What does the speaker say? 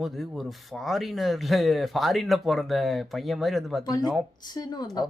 ஒரு ஃபாரின்ல பிறந்த பையன் மாதிரி வந்து பார்த்தீங்கன்னா பளிச்சுன்னு வந்தான்.